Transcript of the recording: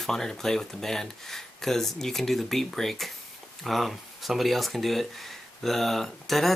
Funner to play with the band because you can do the beat break. Somebody else can do it. The da da.